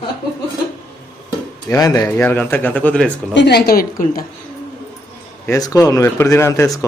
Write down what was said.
ఏమైంది ఇవాళ గంత గంత కొద్దులు వేసుకున్నావు? తిన్నాక పెట్టుకుంటా. వేసుకో, నువ్వు ఎప్పుడు తినా అంత వేసుకో.